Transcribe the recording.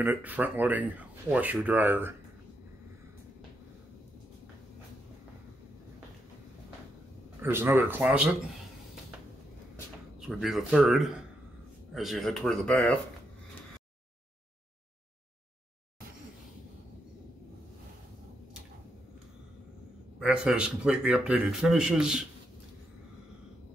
Unit front-loading washer dryer. There's another closet. This would be the third as you head toward the bath. Bath has completely updated finishes.